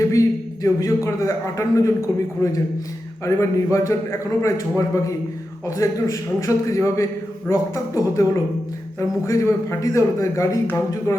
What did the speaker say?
BJP যে অভিযোগ করে তাদের 58 জন কর্মী খুন হয়েছেন। আর এবার নির্বাচন এখনও প্রায় 6 মাস বাকি, অথচ একজন সাংসদকে যেভাবে রক্তাক্ত হতে হলো, তার মুখে যেভাবে ফাটিয়ে দেওয়া হলো, তার গাড়ি ভাঙচুর করা।